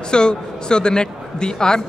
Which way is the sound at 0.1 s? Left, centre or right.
Left.